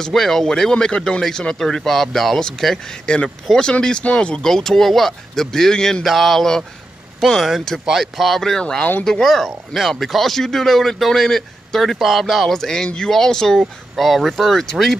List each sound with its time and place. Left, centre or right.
0.0 s speech: centre
4.0 s speech: left
4.4 s speech: centre
6.0 s speech: centre
8.5 s speech: centre
12.5 s speech: centre